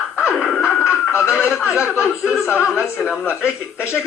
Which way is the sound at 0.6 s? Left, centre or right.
Left.